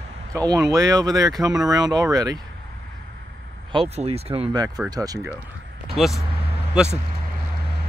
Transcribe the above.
Got one way over there coming around already. Hopefully he's coming back for a touch and go. Listen, listen.